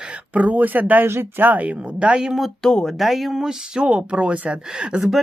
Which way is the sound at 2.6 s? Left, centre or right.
Centre.